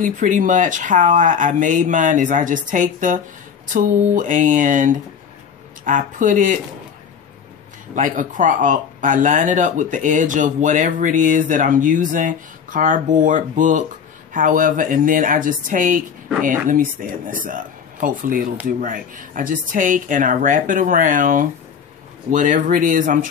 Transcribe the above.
Pretty much how I made mine is I just take the tulle and I put it like across, I line it up with the edge of whatever it is that I'm using, cardboard, book, however, and then I just take, and let me stand this up. Hopefully it'll do right. I just take and I wrap it around whatever it is I'm